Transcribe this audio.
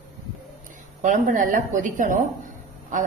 குழம்பு நல்லா கொதிக்கணும்.